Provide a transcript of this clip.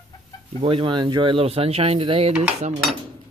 You boys want to enjoy a little sunshine today? It is somewhat.